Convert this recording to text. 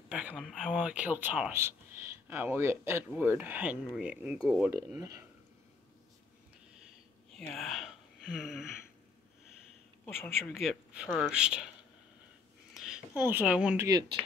Becklem. I want to kill Thomas. I will get Edward, Henry, and Gordon. Yeah. Which one should we get first? Also, I want to get